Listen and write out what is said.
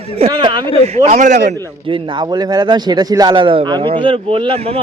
না না, আমি তো আমরা দেখুন, যদি না বলে ফেলাতাম সেটা ছিল আলাদা ব্যাপার। আমি তোদের বললাম মামা।